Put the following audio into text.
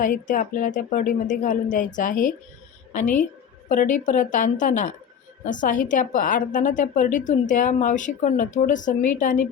साहित्य आपल्याला त्या परडीमध्ये घालून द्यायचं आहे. आणि परडी परत आणताना साहित्य आणताना त्या परडीतून त्या मावशीकडनं थोडंसं मीठ आणि.